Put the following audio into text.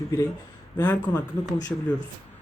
Bir birey ve her konu hakkında konuşabiliyoruz.